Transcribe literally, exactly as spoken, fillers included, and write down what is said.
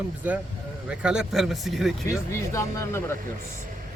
Bize e, vekalet vermesi gerekiyor. Biz vicdanlarına bırakıyoruz.